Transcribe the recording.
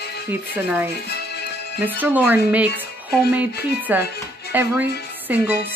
Pizza night. Mr. Lorne makes homemade pizza every single